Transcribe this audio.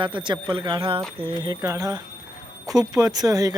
आता चप्पल काढा, ते हे काढा, खूपच हे.